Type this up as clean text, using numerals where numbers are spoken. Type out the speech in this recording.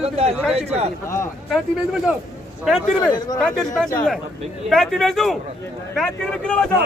35 भेज दूं, 35 रुपए, 35, 35 है, 35 भेज दूं, 35 रुपए किलो भाई साहब।